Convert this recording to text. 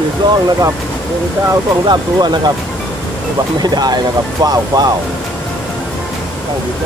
ที่สองนะครับเป็นข้าวสองสามตัวนะครับ บัไม่ได้นะครับฟ้าว ตั้งที่